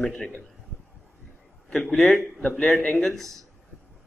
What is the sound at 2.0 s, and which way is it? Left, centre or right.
Speech, centre.